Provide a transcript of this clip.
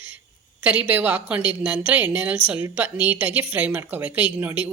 ಕರಿಬೇವು ಹಾಕ್ಕೊಂಡಿದ ನಂತರ ಎಣ್ಣೆನಲ್ಲಿ ಸ್ವಲ್ಪ ನೀಟಾಗಿ ಫ್ರೈ ಮಾಡ್ಕೋಬೇಕು. ಈಗ ನೋಡಿ.